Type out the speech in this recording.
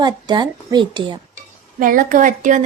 വറ്റാൻ wait ചെയ്യാം. വെള്ളമൊക്കെ വറ്റി വന്ന്.